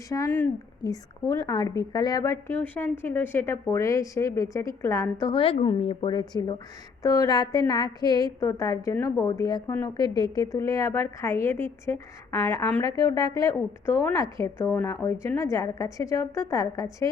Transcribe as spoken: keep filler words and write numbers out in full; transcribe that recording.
Tuition, school আর বিকালে আবার tuition ছিল, সেটা পড়ে এসে বেচারি ক্লান্ত হয়ে ঘুমিয়ে পড়েছিল। তো রাতে না খেয়েই, তো তার জন্য বৌদি এখন ওকে ডেকে তুলে আবার খাইয়ে দিচ্ছে। আর আমরা কেউ ডাকলে উঠতোও না, খেতও না, ওই জন্য যার কাছে জব্দ তার কাছেই।